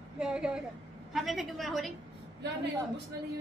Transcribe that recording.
Okay. How many fingers am I holding? Wala na, inubos na ni.